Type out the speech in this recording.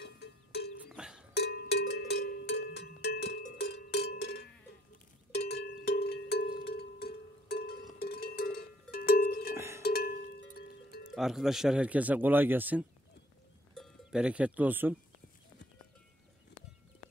Arkadaşlar herkese kolay gelsin. Bereketli olsun.